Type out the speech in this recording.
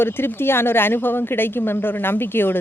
ஒரு திருப்தியான ஒரு அனுபவம் கிடைக்கும் என்ற ஒரு நம்பிக்கையோடு.